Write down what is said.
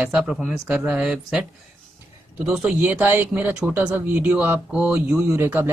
ऐसा परफॉर्मेंस कर रहा है सेट। तो दोस्तों ये था एक मेरा छोटा सा वीडियो आपको यूरेका।